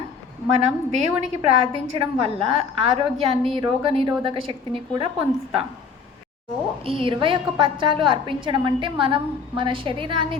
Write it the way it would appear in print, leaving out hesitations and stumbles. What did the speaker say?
మనం దేవునికి ప్రార్థించడం వల్ల ఆరోగ్యాన్ని, రోగనిరోధక శక్తిని కూడా పొందుతాం. సో ఈ 21 పత్రాలు అర్పించడం అంటే మనం మన శరీరాన్ని.